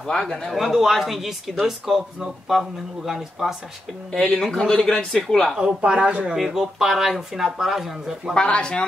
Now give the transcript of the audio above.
Vaga, né? Quando o Einstein disse que dois corpos não ocupavam o mesmo lugar no espaço, acho que ele não... Ele nunca andou de grande circular. O Parajano. Pegou Parajano, finado Parajano. Parajano.